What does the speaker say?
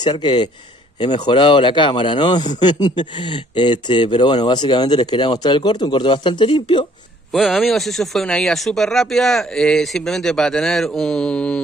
Que he mejorado la cámara, ¿no? Pero bueno, básicamente les quería mostrar el corte, un corte bastante limpio. Bueno, amigos, eso fue una guía súper rápida, simplemente para tener un